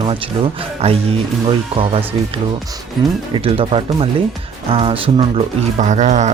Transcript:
అచ్చులు అవి, ఇంకో ఈ కోవా స్వీట్లు, వీటితో పాటు మళ్ళీ సున్నుండలు ఇవి బాగా.